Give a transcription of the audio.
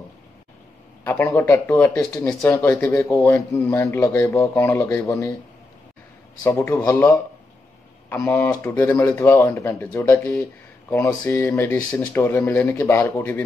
ଆପଣଙ୍କ tattoo artist ନିଶ୍ଚୟ କହିଥିବେ କେଉଁ ଅଏଣ୍ଟମେଣ୍ଟ ଲଗେଇବ, କ'ଣ ଲଗେଇବନି। ସବୁଠୁ ଭଲ ଆମ ଷ୍ଟୁଡ଼ିଓରେ ମିଳୁଥିବା ଅଏଣ୍ଟମେଣ୍ଟ, ଯେଉଁଟାକି କୌଣସି ମେଡ଼ିସିନ ଷ୍ଟୋରରେ ମିଳେନି କି ବାହାରେ କେଉଁଠି ବି।